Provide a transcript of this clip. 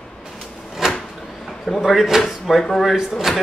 ¿Qué no trajiste? Microwave stuff.